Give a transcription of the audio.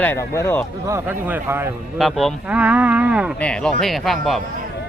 ได้ดอกเบอร์โทร คุณพ่อเขาอยู่ห้วยพาย ครับผม แน่ลองเพลงให้ฟังบ่